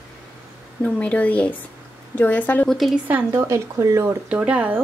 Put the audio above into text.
Número 10. Yo voy a estar utilizando el color dorado.